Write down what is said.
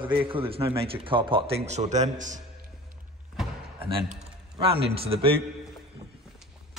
The vehicle, there's no major car part dinks or dents. And then round into the boot.